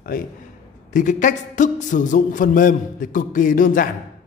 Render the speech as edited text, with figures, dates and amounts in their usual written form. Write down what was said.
Đấy. Thì cái cách thức sử dụng phần mềm thì cực kỳ đơn giản.